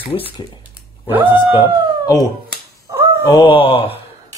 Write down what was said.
Whisky. Oder ist es Bourbon? Oh. Oh.